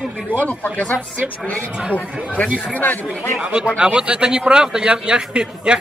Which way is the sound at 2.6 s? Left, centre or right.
Left.